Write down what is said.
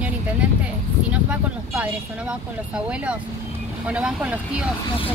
Señor Intendente, si no va con los padres o no va con los abuelos o no van con los tíos, no.